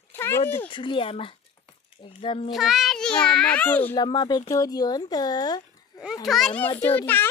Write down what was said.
बहुत ठुली आमा एकदम मेरो। ल म फेरि छोरी हो नि त, म छोरी।